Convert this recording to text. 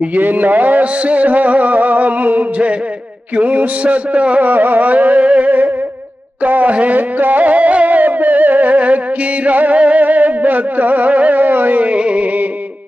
ये नासिहा मुझे क्यों सताए, काहे काबे की राह बताए।